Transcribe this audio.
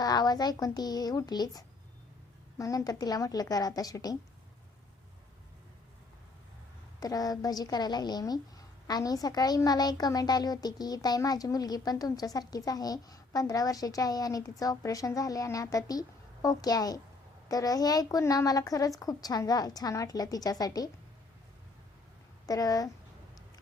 आवाज ऐकून ती उठलीच. मग नंतर तिला म्हटलं, कर आता शूटिंग. तर भजी करायला लागली आहे मी. आणि सकाळी मला एक कमेंट आली होती की ताई, माझी मुलगी पण तुमच्यासारखीच आहे, 15 वर्षाची आहे आणि तिचं ऑपरेशन झालं आहे आणि आता ती ओके आहे. तर हे ऐकून ना मला खरंच खूप छान वाटलं तिच्यासाठी. तर.